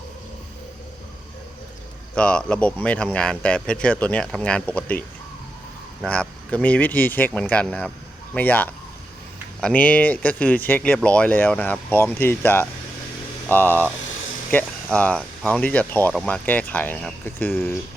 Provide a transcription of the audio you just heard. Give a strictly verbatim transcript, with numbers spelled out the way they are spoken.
ก็ระบบไม่ทำงานแต่ pressure ตัวเนี้ยทำงานปกตินะครับ ก็มีวิธีเช็คเหมือนกันนะครับ ไม่ยาก อันนี้ก็คือเช็คเรียบร้อยแล้วนะครับ พร้อมที่จะเอ่อแก้เอ่อพร้อมที่จะถอดออกมาแก้ไขนะครับ ก็คือ